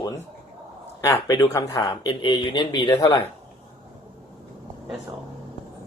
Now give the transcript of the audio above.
0อ่ะ ไปดูคำถาม NA union B ได้เท่าไหร่ ได้สอง